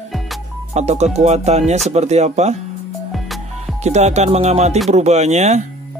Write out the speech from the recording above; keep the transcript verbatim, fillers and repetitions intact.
Atau kekuatannya seperti apa. Kita akan mengamati perubahannya.